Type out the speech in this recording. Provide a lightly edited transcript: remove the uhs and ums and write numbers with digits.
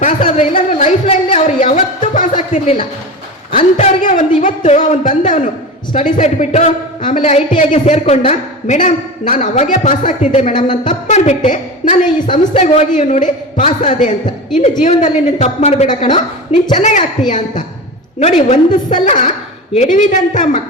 Pass ಆದ್ರೆ, ಇಲ್ಲಾಂದ್ರೆ life ಲೈನ್ಲಿ ಅವ್ರು ಯಾವತ್ತೂ ಪಾಸ್ ಆಗ್ತಿರ್ಲಿಲ್ಲ. ಅಂಥವ್ರಿಗೆ ಒಂದು ಇವತ್ತು ಅವನು ಬಂದವನು ಸ್ಟಡಿ ಸೆಟ್ ಬಿಟ್ಟು ಆಮೇಲೆ ITIಗೆ ಸೇರ್ಕೊಂಡ. ಮೇಡಮ್, ನಾನು ಅವಾಗೇ ಪಾಸ್ ಆಗ್ತಿದ್ದೆ ಮೇಡಮ್, ನಾನು ತಪ್ಪು ಮಾಡಿಬಿಟ್ಟೆ, ನಾನು ಈ ಸಂಸ್ಥೆಗೆ ಹೋಗಿ ನೋಡಿ ಪಾಸ್ ಆದೆ ಅಂತ. ಇನ್ನು ಜೀವನದಲ್ಲಿ ನೀನು ತಪ್ಪು ಮಾಡಬೇಡ ಕಣೋ, ನೀನು ಚೆನ್ನಾಗಿ ಆಗ್ತೀಯಾ ಅಂತ. ನೋಡಿ, ಒಂದು ಸಲ ಎಡವಿದಂಥ.